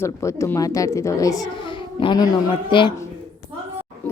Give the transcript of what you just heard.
ಸ್ವಲ್ಪ ಹೊತ್ತು ಮಾತಾಡ್ತಿದ್ದೋ ಗೈಸ್, ನಾನು ನಮ್ಮತ್ತೆ.